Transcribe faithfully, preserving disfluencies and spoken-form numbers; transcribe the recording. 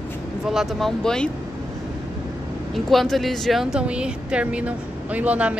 Vou lá tomar um banho enquanto eles jantam e terminam o enlonamento.